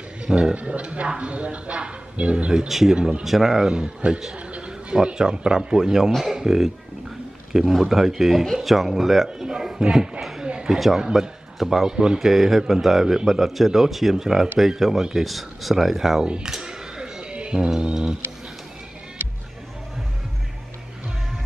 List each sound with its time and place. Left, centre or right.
0.2 s a sound: right
0.6 s speech: right
2.7 s a man's voice: centre
3.0 s a man's voice: right
3.3 s a man's voice: centre
3.6 s a man's voice: right
4.4 s a sound: right
4.6 s a man's voice: right; by 9.3 s centre
9.4 s speech: centre
10.4 s a sound: right
10.7 s a man's voice: centre
12.3 s a man's voice: centre
16.4 s a sound: centre
17.6 s a man's voice: centre